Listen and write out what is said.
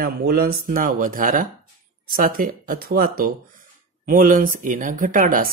Mall અંશના વધારા સાથે અથવા તો મોલ અંશ એના ઘટાડા.